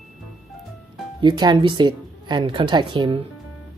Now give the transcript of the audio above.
You can visit and contact him.